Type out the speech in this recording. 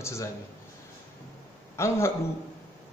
Ci zaɓe. An haɗu.